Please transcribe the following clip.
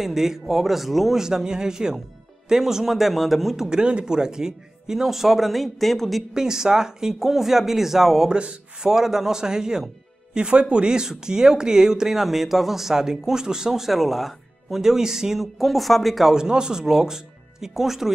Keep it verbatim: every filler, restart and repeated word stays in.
Atender obras longe da minha região. Temos uma demanda muito grande por aqui e não sobra nem tempo de pensar em como viabilizar obras fora da nossa região. E foi por isso que eu criei o treinamento avançado em construção celular, onde eu ensino como fabricar os nossos blocos e construir.